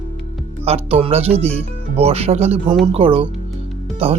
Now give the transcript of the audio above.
আর তোমরা যদি বর্ষাকালে ভ্রমণ করো তাহলে।